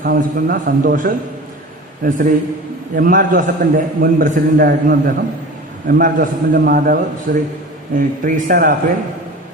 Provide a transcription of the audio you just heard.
താമസിക്കുന്ന സന്തോഷ്, ശ്രീ MR ജോസഫിന്റെ മുൻ പ്രസിഡന്റായിരുന്നു അദ്ദേഹം. MR ജോസഫിന്റെ മാതാവ് ശ്രീ ട്രീസ റാഫേൽ.